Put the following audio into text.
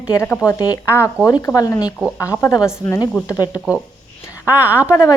తీరకపోతే ఆ కోరిక వలన నీకు ఆపద వస్తుందని గుర్తుపెట్టుకో. ఆ ఆపద.